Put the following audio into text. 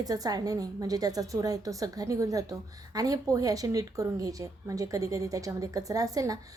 चाळणीने, म्हणजे त्याचा चुरा आहे तो सगळा निघून जातो. आणि हे पोहे असे नीट करून घ्यायचे, म्हणजे कधी कधी त्याच्यामध्ये कचरा असेल ना.